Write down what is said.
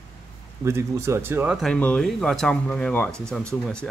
Về dịch vụ sửa chữa thay mới loa trong, loa nghe gọi trên Samsung.